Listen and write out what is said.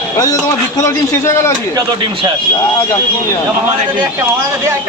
রাজু, তোমার বিখ্যাত ডিম শেষ হয়ে গেল আজকে? বিখ্যাত ডিম শেষ। যা, যা, কি।